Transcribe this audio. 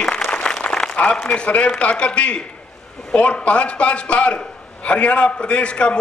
आपने सदैव ताकत दी और 5-5 बार हरियाणा प्रदेश का।